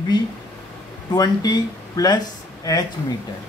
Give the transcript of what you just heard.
Be 20 plus h meter.